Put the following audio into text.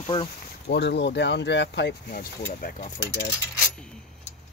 Welded a little downdraft pipe. Now I'll just pull that back off for you guys.